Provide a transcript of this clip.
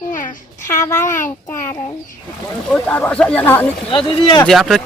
না, খাবার আনতে পারেন। যে আপনার।